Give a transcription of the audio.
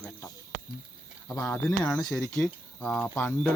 വെട്ടം. അപ്പോൾ അതിനെയാണ് ശരിക്ക് പണ്ട്.